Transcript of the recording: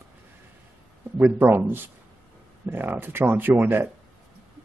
with bronze. Now to try and join that